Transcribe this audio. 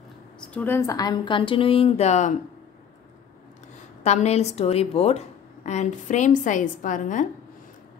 Students, I am continuing the thumbnail storyboard and frame size பாருங்கள்.